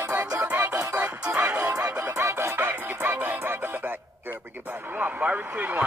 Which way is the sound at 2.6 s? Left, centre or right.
Right.